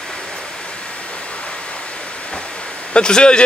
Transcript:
그냥 주세요, 이제.